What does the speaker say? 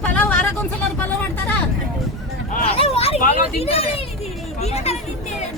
ಪಲಾವ್ ವಾರಕ್ಕೊಂದ್ಸಲ ಪಲಾವ್ ಮಾಡ್ತಾರ? ಪಲಾವ್ ತಿಂತಾರೆ.